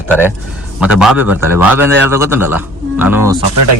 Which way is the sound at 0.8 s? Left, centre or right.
Centre.